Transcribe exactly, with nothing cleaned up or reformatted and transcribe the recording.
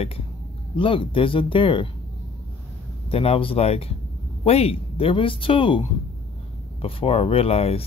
Look, there's a deer. Then I was like, wait, there is two. Before I realized.